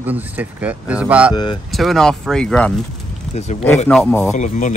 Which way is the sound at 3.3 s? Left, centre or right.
Left.